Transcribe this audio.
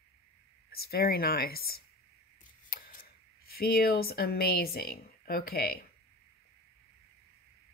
It's very nice. Feels amazing. Okay.